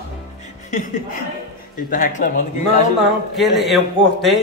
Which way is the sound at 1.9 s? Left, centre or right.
Left.